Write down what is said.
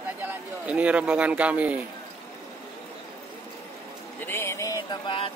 Ini rombongan kami. Jadi ini tempat.